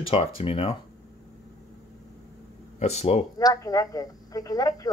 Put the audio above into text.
Talk to me now. That's slow. Not connected. To connect to.